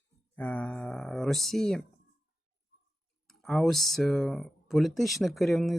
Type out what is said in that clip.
Росії. А ось політичне керівництво.